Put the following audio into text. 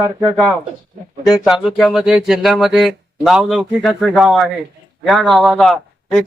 सारखं गाव ते तालुक्यामध्ये, जिल्ह्यामध्ये नावलौकिकाचं गाव आहे. या गावाला एक.